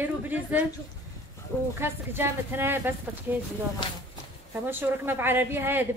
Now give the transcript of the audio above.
Û bilîzin û kesek cem tune bes qiçkê cîranan e. Tema şorik me bi erebî heye.